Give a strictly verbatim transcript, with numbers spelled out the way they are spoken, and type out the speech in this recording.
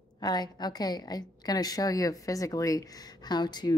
Hi, okay, I'm gonna show you physically how to